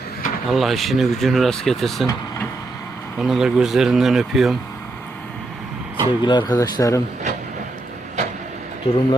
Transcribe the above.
Allah işini gücünü rast getirsin. Onu da gözlerinden öpüyorum. Sevgili arkadaşlarım. Durumlar.